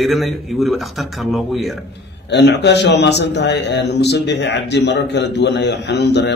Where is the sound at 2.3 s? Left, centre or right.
Left.